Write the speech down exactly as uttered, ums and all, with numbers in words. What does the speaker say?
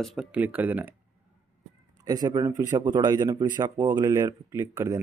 पर क्लिक कर देना है। ऐसे फ्रेंड फिर से आपको थोड़ा आगे जाना है, फिर से आपको अगले लेयर पर क्लिक कर देना है।